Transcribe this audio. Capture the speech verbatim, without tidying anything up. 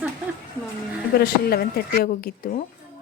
ಬರೋಷ್ಟರಲ್ಲಿ eleven thirty ಆಗೋಗಿತ್ತು.